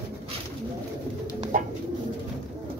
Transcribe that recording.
(no speech)